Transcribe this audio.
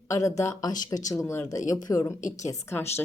Arada aşk açılımları da yapıyorum. İlk kez.